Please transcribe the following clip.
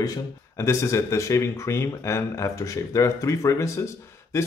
And this is it, the shaving cream and aftershave. There are three fragrances. This